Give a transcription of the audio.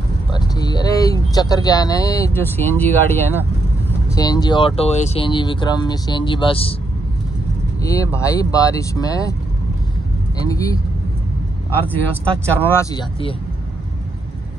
पर ठीक है। अरे चक्कर क्या है ना, ये जो CNG गाड़ी है ना, CNG auto है, CNG Vikram, CNG बस, ये भाई बारिश में इनकी अर्थव्यवस्था चरमरा सी जाती है।